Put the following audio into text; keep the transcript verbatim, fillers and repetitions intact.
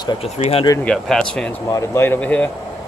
Spectre three hundred. We got Pat's Fans modded light over here.